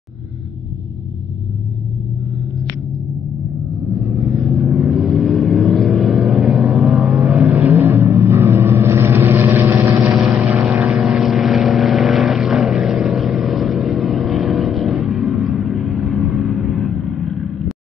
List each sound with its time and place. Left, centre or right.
3.3 s a sound: centre
4.2 s vehicle: centre
7.5 s vehicle: right
7.8 s vehicle: right
10.1 s vehicle: right
10.9 s vehicle: centre